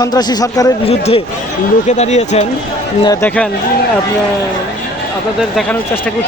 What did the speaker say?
সন্ত্রাসী সরকারের বিরুদ্ধে রুখে দাঁড়িয়েছেন। দেখেন, আপনাদের দেখানোর চেষ্টা করছি।